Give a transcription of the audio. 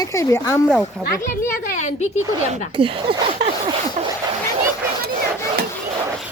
খাইবে, আমরাও খাবো। লাগলে নিয়ে যায়, বিক্রি করি আমরা।